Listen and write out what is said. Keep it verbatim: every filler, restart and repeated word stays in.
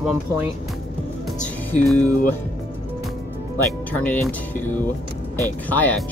One point to like turn it into a kayak.